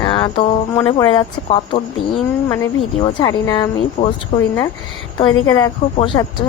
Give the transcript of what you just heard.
তো মনে পড়ে যাচ্ছে কত দিন মানে ভিডিও ছাড়ি না, আমি পোস্ট করি না। তো এদিকে দেখো প্রসাদ।